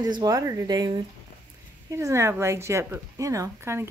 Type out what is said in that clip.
His water today. He doesn't have legs yet, but you know, kind of.